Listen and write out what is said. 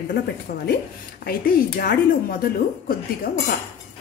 ఎండలో పెట్టుకోవాలి. అయితే ఈ జాడీలో మొదలు కొద్దిగా ఒక